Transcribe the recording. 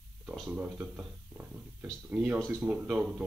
Asuntoyhteyttä varmaankin kestää. Niin joo, siis mun Doku.